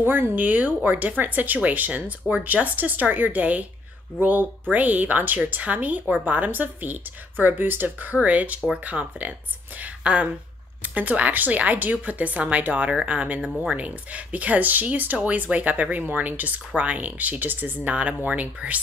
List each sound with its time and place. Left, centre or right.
0.0 s speech: right